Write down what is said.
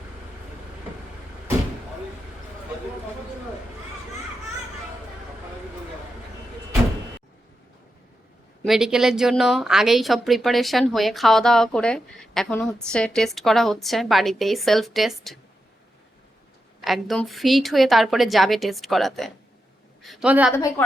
মেডিকেলের জন্য আগেই সব প্রিপারেশন হয়ে খাওয়া দাওয়া করে এখন হচ্ছে টেস্ট করা হচ্ছে বাড়িতেই, সেলফ টেস্ট। একদম ফিট হয়ে তারপরে যাবে টেস্ট করাতে। তোমাদের দাদাভাই।